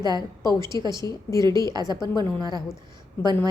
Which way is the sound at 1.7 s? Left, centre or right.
Centre.